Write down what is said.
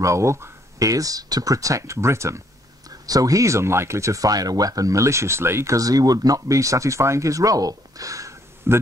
Role is to protect Britain. So he's unlikely to fire a weapon maliciously because he would not be satisfying his role. The